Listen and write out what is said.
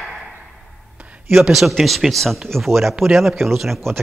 E a pessoa que tem o Espírito Santo, eu vou orar por ela, porque eu luto não é contra.